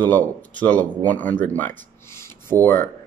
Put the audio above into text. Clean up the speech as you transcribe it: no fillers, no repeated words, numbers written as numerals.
Total of 100 marks. For